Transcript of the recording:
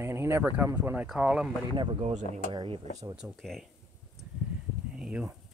And he never comes when I call him, but he never goes anywhere either, so it's okay. Hey, you.